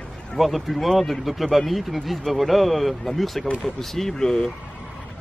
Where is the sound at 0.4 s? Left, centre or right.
Centre.